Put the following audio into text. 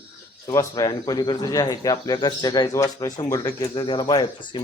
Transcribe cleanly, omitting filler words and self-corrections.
वासरू आहे. आणि पलीकडचं जे आहे ते आपल्या घरच्या गाईचं वासरू आहे, 100 टक्क्याचं, त्याला बाहेरचं.